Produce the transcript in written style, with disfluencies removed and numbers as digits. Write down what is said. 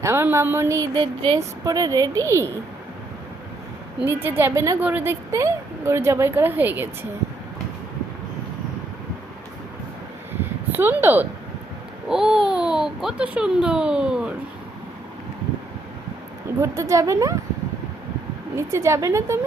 আমার মামনি ঈদের ড্রেস পরে রেডি। নিচে যাবে না গরু দেখতে? গরু জবাই করা হয়ে গেছে। সুন্দর, ও কত সুন্দর। ঘুরতে যাবে না? নিচে যাবে না তুমি?